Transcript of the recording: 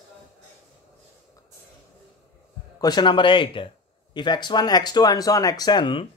Question number 8. If x1, x2 and so on xn